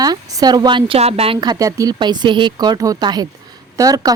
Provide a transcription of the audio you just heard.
सर्वांच्या बँक खात्यातील पैसे हे कट होत आहेत. तर.